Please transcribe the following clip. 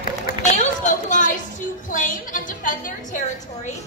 Males vocalize to claim and defend their territory.